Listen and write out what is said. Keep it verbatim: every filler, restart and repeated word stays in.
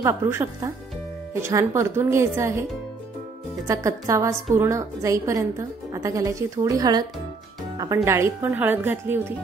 वापरू शकता. हे छान परतून घ्यायचं आहे, त्याचा कच्चा वास पूर्ण जाईपर्यंत. आता घालायची थोडी हळद. आपण डाळीत पण हळद घातली होती.